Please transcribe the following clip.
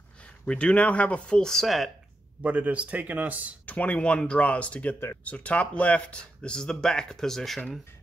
We do now have a full set, but it has taken us 21 draws to get there. So top left, this is the back position.